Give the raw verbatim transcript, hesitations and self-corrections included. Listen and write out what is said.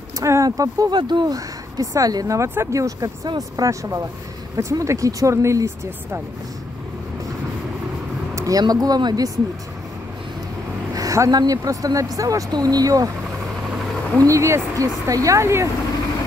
По поводу, писали на WhatsApp, девушка писала, спрашивала, почему такие черные листья стали. Я могу вам объяснить. Она мне просто написала, что у нее, у невестки стояли.